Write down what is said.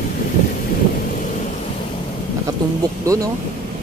Nakatumbok doon, oh.